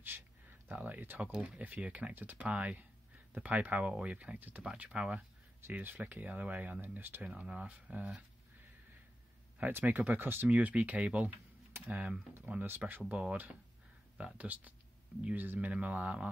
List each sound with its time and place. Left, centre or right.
0.0 s a sound: right
1.6 s speech: right
4.7 s speech: centre
5.6 s speech: right
7.2 s speech: right
9.6 s speech: right
10.5 s speech: right
12.4 s speech: right
13.1 s speech: right